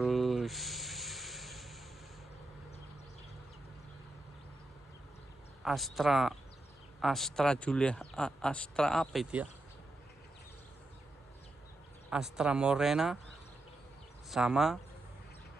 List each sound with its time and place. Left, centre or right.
0.0 s a sound: centre
5.6 s a man's voice: centre
12.1 s a man's voice: centre
14.3 s a man's voice: centre